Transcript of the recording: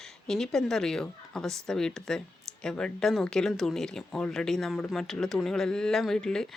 ഇനിയിപ്പോൾ എന്താ അറിയോ അവസ്ഥ വീട്ടിലത്തെ, എവിടെ നോക്കിയാലും തുണിയായിരിക്കും. ഓൾറെഡി നമ്മുടെ മറ്റുള്ള തുണികളെല്ലാം വീട്ടിൽ.